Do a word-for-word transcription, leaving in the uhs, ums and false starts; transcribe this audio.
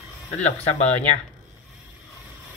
Đánh lục xa bờ nha.